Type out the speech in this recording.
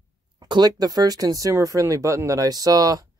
Clicked the first consumer-friendly button that I saw.